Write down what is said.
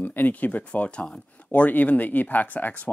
Anycubic Photon, or even the EPAX X1.